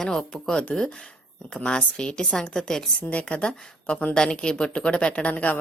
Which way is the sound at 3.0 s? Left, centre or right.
Left.